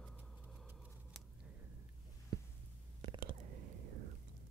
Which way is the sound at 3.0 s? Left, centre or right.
Right.